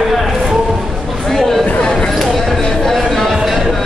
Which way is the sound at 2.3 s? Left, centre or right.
Centre.